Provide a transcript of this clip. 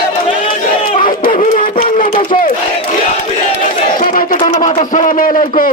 আসবে ফিরে বাংলাদেশে। সবাইকে ধন্যবাদ। আসসালামু আলাইকুম।